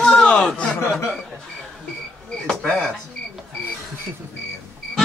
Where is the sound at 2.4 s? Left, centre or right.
Centre.